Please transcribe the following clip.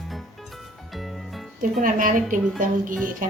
দেখুন, আমি আরেক টেবিল চামচ ঘি এখানে।